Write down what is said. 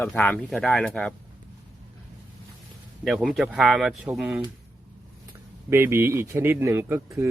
อบถามพี่เขาได้นะครับ เดี๋ยวผมจะพามาชม เบบีอีกชนิดหนึ่งก็คื